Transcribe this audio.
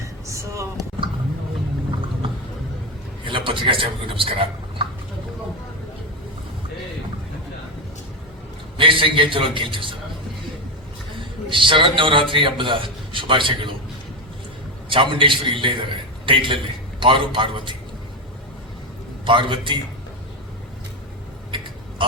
So ಎಲ್ಲ ಪತ್ರಿಕಾ ಸಾಹೇಬ್ರಿಗೂ ನಮಸ್ಕಾರ. ಮೇಷ್ಟ್ರು ಹೆಂಗೆ ಹೇಳ್ತಿರೋ ಅಂತ ಕೇಳ್ತೀವಿ ಸರ್. ಶರದ್ ನವರಾತ್ರಿ ಹಬ್ಬದ ಶುಭಾಶಯಗಳು. ಚಾಮುಂಡೇಶ್ವರಿ ಇಲ್ಲೇ ಇದ್ದಾರೆ ಟೈಟ್ಲಲ್ಲಿ, ಪಾರು ಪಾರ್ವತಿ, ಪಾರ್ವತಿ.